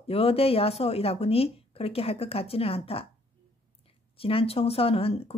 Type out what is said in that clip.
여대 야소이다 보니 그렇게 할 것 같지는 않다. 지난 총선은.